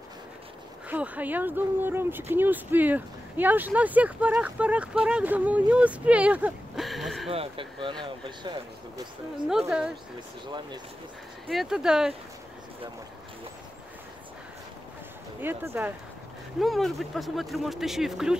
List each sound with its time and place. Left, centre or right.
0.8 s speech: centre
7.2 s speech: right
9.5 s speech: centre
11.4 s speech: centre
15.4 s speech: centre